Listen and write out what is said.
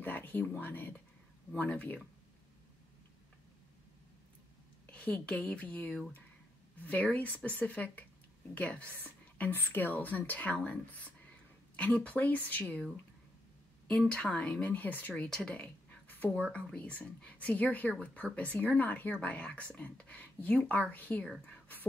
That he wanted one of you. He gave you very specific gifts and skills and talents, and he placed you in time, in history today for a reason. See, you're here with purpose. You're not here by accident. You are here